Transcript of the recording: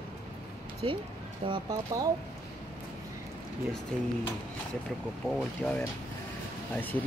¿Sí? Estaba pao pao. Y se preocupó, volteó a ver, a decir.